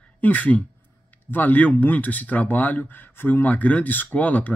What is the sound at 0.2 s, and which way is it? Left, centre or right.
Speech, left.